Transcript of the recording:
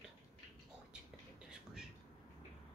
Ходит. Төскүш.